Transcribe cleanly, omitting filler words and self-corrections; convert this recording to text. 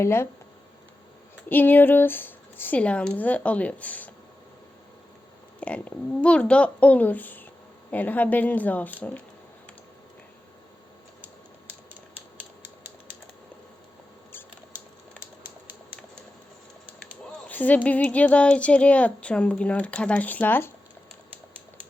İniyoruz. Silahımızı alıyoruz. Yani burada olur. Yani haberiniz olsun. Size bir video daha içeriye atacağım bugün arkadaşlar.